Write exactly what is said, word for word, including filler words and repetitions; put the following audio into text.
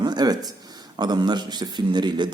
Evet, adamlar işte filmleriyle.